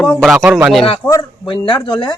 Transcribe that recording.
বরাকর পানি। বরাকর বন্যার জলে।